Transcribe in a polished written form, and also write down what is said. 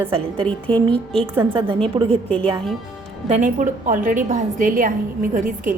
चालेल. तर इथे मी 1 चमचा धनेपूड घेतलेली आहे. धनेपूड ऑलरेडी भाजलेली आहे, मी घरीच केली.